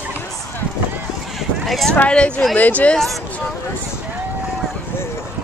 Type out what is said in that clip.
Next Friday's religious.